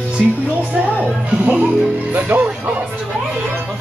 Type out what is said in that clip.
See for yourself. The door.